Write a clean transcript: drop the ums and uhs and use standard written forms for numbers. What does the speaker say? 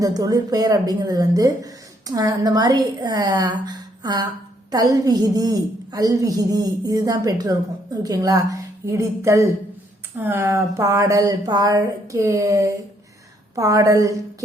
இந்த தொழிற்பெயர் அப்படிங்கிறது வந்து அந்த மாதிரி தல் விகுதி, அல் விகுதி இதுதான் பெற்றிருக்கும். ஓகேங்களா? இடித்தல், பாடல், பாடல்.